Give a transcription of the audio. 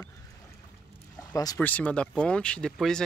Passo por cima da ponte, depois